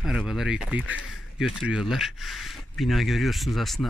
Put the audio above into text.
Arabalara yükleyip götürüyorlar. Bina görüyorsunuz aslında.